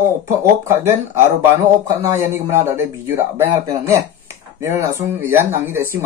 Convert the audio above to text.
off ka·gen aro bano off ka·na iani gimin da·ode video ra·baenga ripengrang ne. Nina na·song ian angni da·si.